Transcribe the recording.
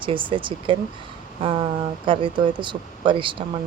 చేస్తే చికెన్ కర్రీతో అయితే సూపర్ ఇష్టం అండి.